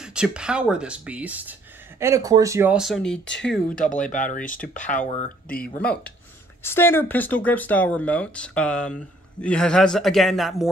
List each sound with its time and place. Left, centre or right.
0.0 s speech: centre
3.3 s speech: left
3.6 s speech: left
6.6 s speech: centre